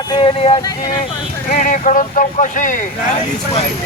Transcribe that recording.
पाटील यांची ईडी कडून चौकशी.